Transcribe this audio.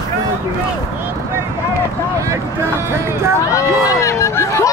Take it down, take it down.